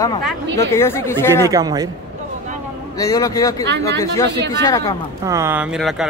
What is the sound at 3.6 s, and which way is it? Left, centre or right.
Speech, right.